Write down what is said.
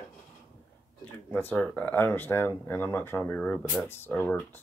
To do this. That's our, I understand, and I'm not trying to be rude, but that's over.